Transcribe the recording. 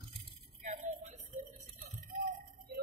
You gotta go one school.